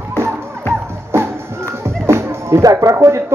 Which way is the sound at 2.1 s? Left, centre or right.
Right.